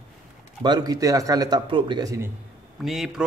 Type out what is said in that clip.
Baru kita akan letak probe dekat sini. Ni probe.